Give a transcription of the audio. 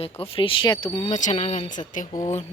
ಫ್ರೀಶಿಯಾ ತುಂಬ ಚೆನ್ನಾಗಿ ಅನಿಸುತ್ತೆ ಹೂವು.